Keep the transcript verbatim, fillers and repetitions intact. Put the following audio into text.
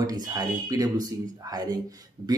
Is hiring, P W C is hiring, B.